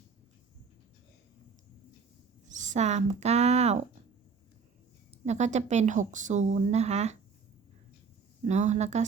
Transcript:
39แล้วก็จะเป็น60นะคะ เนาะแล้วก็